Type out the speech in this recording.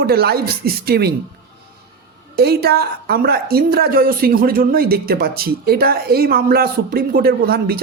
Live streaming, এইটা আমরা ইন্দিরা জয়সিংহর জন্যই দেখতে পাচ্ছি। এটা এই মামলা সুপ্রিম কোর্টের প্রধান বিচার।